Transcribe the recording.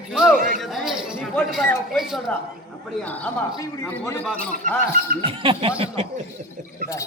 ஓ, நீ போட்டு பாரு, அவ போய் சொல்றா. அப்படியா? ஆமா. நான் போட்டு பார்க்கணும். ஆ, போட்டுடணும்.